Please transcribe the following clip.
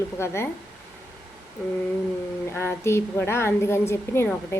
కదా, తీపి కూడా, అందుకని చెప్పి నేను ఒకటే.